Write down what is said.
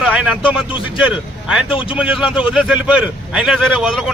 ఆయన ఎంతో మంది దూషించారు, ఆయనతో ఉద్యమం చేసిన అందరూ వదిలేసి వెళ్ళిపోయారు. అయినా సరే వదలకుండా.